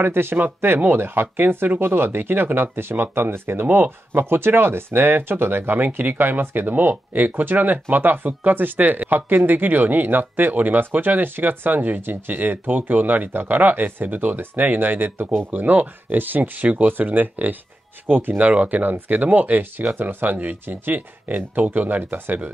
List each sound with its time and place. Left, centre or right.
0.0 s speech: right
18.4 s speech: right